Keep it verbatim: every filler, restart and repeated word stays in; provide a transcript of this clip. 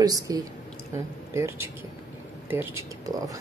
Польский. Перчики, перчики плавают.